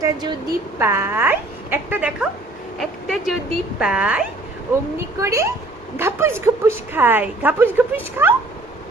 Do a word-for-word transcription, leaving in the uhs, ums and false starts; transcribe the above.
যদি পাই, একটা দেখাও, একটা যদি পাই অমনি করে ঘাপুস ঘুপুস খাই, ঘাপুস ঘুপুস খাও।